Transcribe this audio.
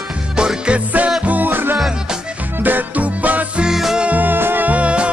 Porque se burlan de tu pasión.